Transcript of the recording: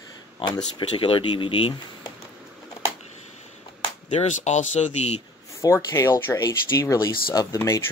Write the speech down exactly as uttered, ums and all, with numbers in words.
on this particular D V D. There is also the four K Ultra H D release of The Matrix.